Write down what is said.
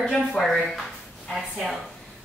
Jump forward. Exhale.